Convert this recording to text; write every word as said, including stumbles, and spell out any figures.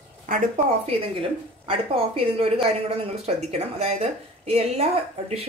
അടുപ്പ് ഓഫ് ചെയ്തെങ്കിലും അടുപ്പ് ഓഫ് ചെയ്തെങ്കിലും ഒരു കാര്യം കൂടെ നിങ്ങൾ ശ്രദ്ധിക്കണം. അതായത് ഈ എല്ലാ ഡിഷ്